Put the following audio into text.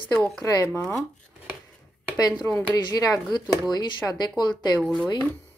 Este o cremă pentru îngrijirea gâtului și a decolteului.